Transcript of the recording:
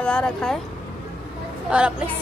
लगा रखा है और अपने।